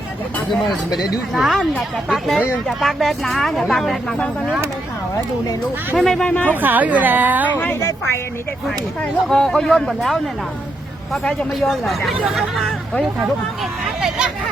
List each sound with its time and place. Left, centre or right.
0.5 s speech: centre
6.0 s speech: centre
6.2 s speech: centre
6.6 s a woman's voice: right
7.8 s a woman's voice: left
9.2 s speech: centre
13.8 s hubbub: centre